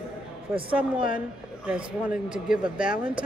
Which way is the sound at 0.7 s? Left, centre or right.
Centre.